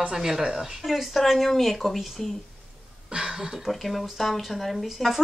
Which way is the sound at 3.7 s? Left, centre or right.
Centre.